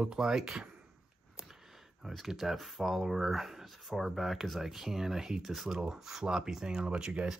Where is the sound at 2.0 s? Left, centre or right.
Centre.